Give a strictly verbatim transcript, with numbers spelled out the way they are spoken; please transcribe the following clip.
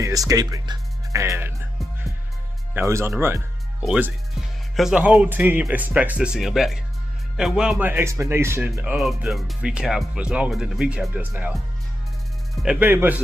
Escaping, and now he's on the run. Or is he? Because the whole team expects to see him back. And while my explanation of the recap was longer than the recap just now, it very much